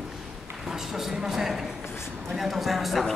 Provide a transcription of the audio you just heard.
市長すみません。ありがとうございました。